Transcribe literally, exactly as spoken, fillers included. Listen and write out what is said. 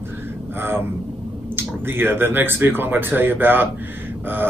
Um, the, uh, the next vehicle I'm gonna tell you about, uh,